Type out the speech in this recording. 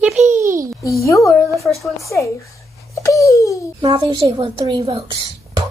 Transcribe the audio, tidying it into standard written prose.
Yippee! You're the first one safe. Yippee! Matthew's safe with 3 votes.